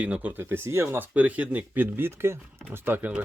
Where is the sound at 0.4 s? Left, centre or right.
Right.